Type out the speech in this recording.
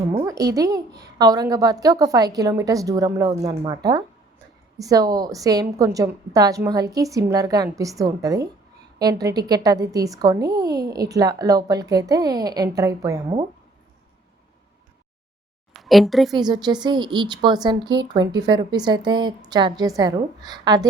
ఇది ఔరంగాబాద్కి ఒక 5 కిలోమీటర్స్ దూరంలో ఉందన్నమాట. సో సేమ్ కొంచెం తాజ్మహల్కి సిమిలర్గా అనిపిస్తూ ఉంటుంది. ఎంట్రీ టికెట్ అది తీసుకొని ఇట్లా లోపలికి అయితే ఎంటర్ అయిపోయాము. ఎంట్రీ ఫీజు వచ్చేసి ఈచ్ పర్సన్కి 25 రూపీస్ అయితే ఛార్జ్ చేశారు. అదే.